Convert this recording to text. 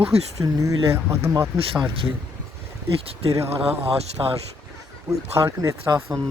Ruh üstünlüğüyle adım atmışlar ki ektikleri ara ağaçlar, bu parkın etrafında.